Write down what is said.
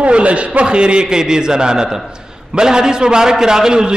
ټوله شپه خیرې کوي دې زنانه ته. بل حدیث مبارک کې راغلی.